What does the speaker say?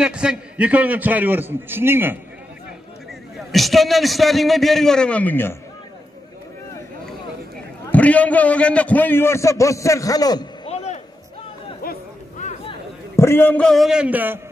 Qilsang, ikkoving ham chiqarib yuborasan. Tushundingmi? Ishtondan ushladingmi, berib yuboraman bunga. Priyomga olganda qo'yib yuborsa, bossang halol. Priyomga olganda.